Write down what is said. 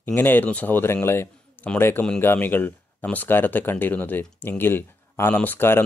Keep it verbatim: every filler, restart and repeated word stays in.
ഇങ്ങനെയായിരുന്നു സഹോദരങ്ങളെ നമ്മുടെയൊക്കെ മുൻഗാമികൾ നമസ്കാരത്തെ കണ്ടിരുന്നത്. എങ്കിൽ ആ നമസ്കാരം